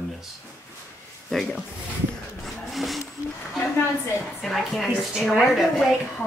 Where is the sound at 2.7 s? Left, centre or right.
Centre.